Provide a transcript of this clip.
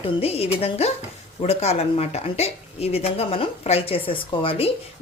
ఉంది. ఈ విధంగా ఉడకాలన్నమాట. అంటే ఈ విధంగా మనం ఫ్రై చేసేసుకోవాలి.